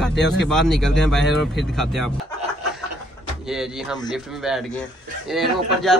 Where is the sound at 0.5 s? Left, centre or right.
Centre.